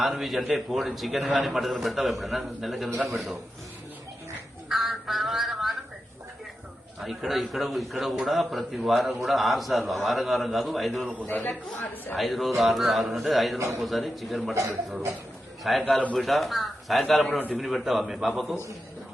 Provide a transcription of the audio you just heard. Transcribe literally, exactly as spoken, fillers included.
Non veg అంటే కోడి, chicken కానీ మటన్ పెడతావు ఎప్పుడైనా? నెలకి ఎన్నిసార్లు పెడతావు? ఆ, ఇక్కడ ఇక్కడ ఇక్కడ కూడా ప్రతి వారం కూడా ఆరు సార్లు, వారం వారం కాదు, ఐదు రోజులకు ఒకసారి, ఐదు రోజులు ఆరు ఆరు అంటే ఐదు రోజులకు ఒకసారి చికెన్ మటన్ పెడుతున్నారు. సాయంకాలం పూట సాయంకాలం పూట టిఫిన్ పెడతావా మీ పాపకు?